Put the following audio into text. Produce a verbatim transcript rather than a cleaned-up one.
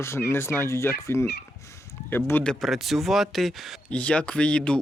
Не знаю, як він буде працювати, як виїду.